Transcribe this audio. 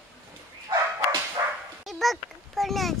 बघ फणस.